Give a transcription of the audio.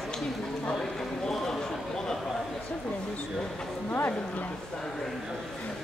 Så ble de sur. Nå er de glad.